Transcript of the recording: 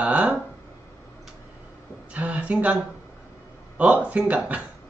자, 생강. 생강.